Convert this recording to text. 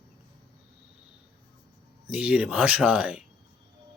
নিজের ভাষায়।